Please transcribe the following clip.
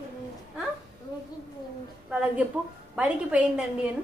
వాళ్ళకి చెప్పు, బడికి పోయిందండి అని.